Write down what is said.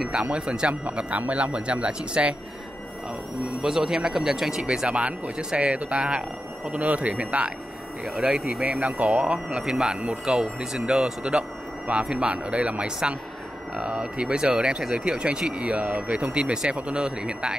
Đến 80% hoặc là 85% giá trị xe. Vừa rồi thì em đã cập nhật cho anh chị về giá bán của chiếc xe Toyota Fortuner thời điểm hiện tại. Thì ở đây thì bên em đang có là phiên bản một cầu Legender số tự động và phiên bản ở đây là máy xăng. Thì bây giờ em sẽ giới thiệu cho anh chị về thông tin về xe Fortuner thời điểm hiện tại.